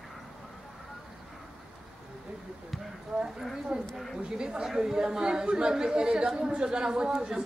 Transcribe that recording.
Moi, j'y vais parce que je m'inquiète, elle est toute seule dans la voiture.